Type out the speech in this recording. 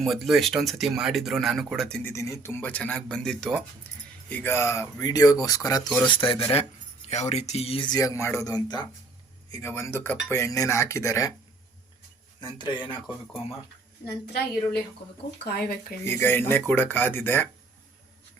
ಮೊದಲು ಎಷ್ಟೊಂದು ಸತಿ ಮಾಡಿದ್ರು, ನಾನು ಕೂಡ ತಿಂದಿದ್ದೀನಿ, ತುಂಬ ಚೆನ್ನಾಗಿ ಬಂದಿತ್ತು. ಈಗ ವಿಡಿಯೋಗೋಸ್ಕರ ತೋರಿಸ್ತಾ ಇದ್ದಾರೆ ಯಾವ ರೀತಿ ಈಸಿಯಾಗಿ ಮಾಡೋದು ಅಂತ. ಈಗ 1 ಕಪ್ ಎಣ್ಣೆನ ಹಾಕಿದ್ದಾರೆ. ನಂತರ ಏನು ಹಾಕೋಬೇಕು ಅಮ್ಮ? ನಂತರ ಈರುಳ್ಳಿ ಹಾಕೋಬೇಕು, ಕಾಯ್ಬೇಕು ಎಣ್ಣೆ. ಈಗ ಎಣ್ಣೆ ಕೂಡ ಕಾದಿದೆ.